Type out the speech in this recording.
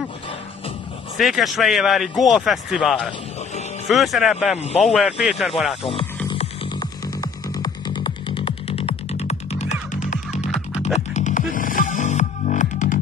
Székesfehérvári Goa Fesztivál. Főszerepben Bauer Péter barátom.